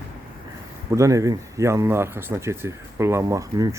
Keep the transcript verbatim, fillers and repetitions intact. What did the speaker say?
Buradan evin yanına, arxasına keçib fırlanmaq mümkündür.